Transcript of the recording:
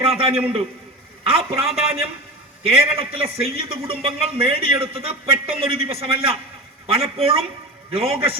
പ്രാധാന്യമുണ്ട്. ആ പ്രാധാന്യം കേരളത്തിലെ സയ്യിദ് കുടുംബങ്ങൾ നേടിയെടുത്തത് പെട്ടെന്നൊരു ദിവസമല്ല. പലപ്പോഴും.